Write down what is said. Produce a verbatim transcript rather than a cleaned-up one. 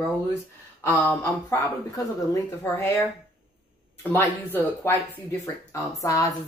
Rollers. Um, I'm probably, because of the length of her hair, I might use a quite a few different um, sizes.